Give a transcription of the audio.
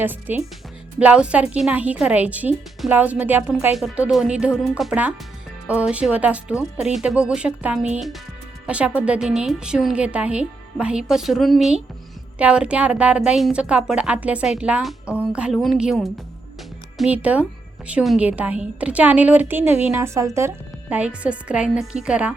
असते, ब्लाऊजसारखी नाही करायची. ब्लाऊजमध्ये आपण काय करतो, दोन्ही धरून कपडा शिवत असतो. तर इथं बघू शकता मी कशा पद्धतीने शिवून घेत आहे. बाही पसरून मी त्यावरती अर्धा अर्धा इंच कापड आतल्या साईडला घालवून घेऊन मी इथं शिवून घेत आहे. तर चॅनेलवरती नवीन असाल तर लाईक, सबस्क्राईब नक्की करा.